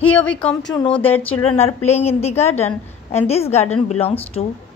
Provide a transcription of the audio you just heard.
Here we come to know that children are playing in the garden and this garden belongs to